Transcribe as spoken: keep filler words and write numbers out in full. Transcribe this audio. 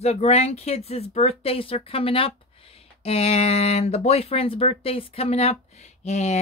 The grandkids' birthdays are coming up, and the boyfriend's birthday's coming up, and